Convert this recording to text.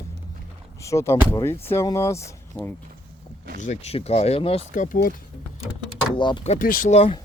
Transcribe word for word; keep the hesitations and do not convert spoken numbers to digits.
Що там твориться у нас? Вон вже чекає наш капот. Лапка пішла.